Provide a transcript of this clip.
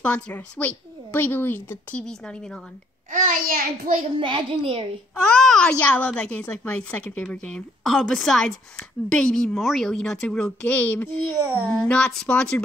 Sponsor us. Wait, Baby Luigi, the TV's not even on. Oh, yeah, I played Imaginary. Oh, yeah, I love that game. It's like my second favorite game. Oh, besides Baby Mario, you know, it's a real game. Yeah. Not sponsored.